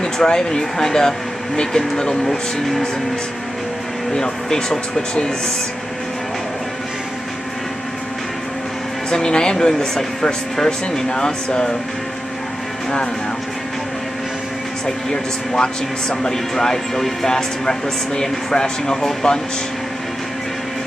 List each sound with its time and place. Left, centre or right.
0.0 s speech: centre
4.1 s speech: centre
9.1 s speech: centre
15.0 s speech: centre